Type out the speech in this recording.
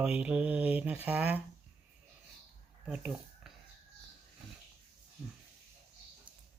อยเลยนะคะ ปลาดุก